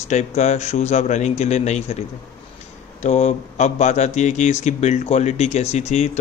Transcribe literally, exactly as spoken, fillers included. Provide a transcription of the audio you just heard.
Type का shoes आप running के लिए नहीं ख़रीदें। तो अब बात आती है कि इसकी बिल्ड क्वालिटी कैसी थी। तो।